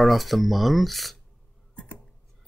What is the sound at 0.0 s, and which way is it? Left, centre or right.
Speech, centre.